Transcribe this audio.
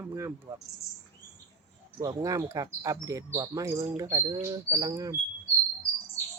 งามบวบ บวบงามคัก อัปเดตบวบมาให้เบิ่งเด้อค่ะเด้อ กำลังงาม